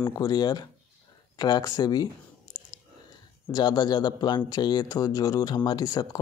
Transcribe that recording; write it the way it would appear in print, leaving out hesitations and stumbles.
Courier truck से भी। ज़्यादा ज़्यादा प्लांट चाहिए तो ज़रूर हमारे साथ।